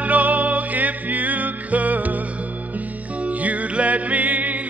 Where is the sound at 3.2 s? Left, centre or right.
Right.